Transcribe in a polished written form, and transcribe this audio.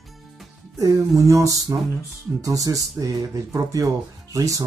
Muñoz, ¿no? Muñoz. Entonces, del propio Rizo.